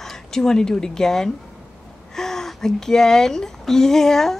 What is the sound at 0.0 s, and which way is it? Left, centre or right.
A woman's voice, centre.